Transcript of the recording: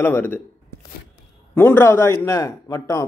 வருது. மூன்றாவதாக என்ன வட்டம்?